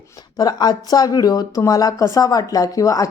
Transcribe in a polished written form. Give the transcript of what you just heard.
तर आजचा व्हिडिओ तुम्हाला कसा वाटला किंवा